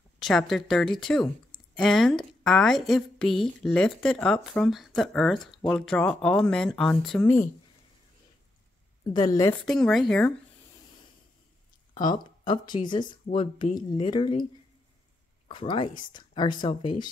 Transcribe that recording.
Chapter 32. And I, if be lifted up from the earth, will draw all men unto me. The lifting right here up of Jesus would be literally Christ, our salvation.